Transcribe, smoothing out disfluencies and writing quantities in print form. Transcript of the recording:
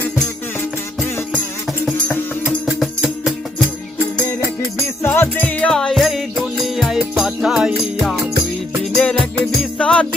দুই দিনের এক ভিসা দিয়া এই দুনিয়ায় পাঠাইয়া, দুই দিনের এক ভিসা।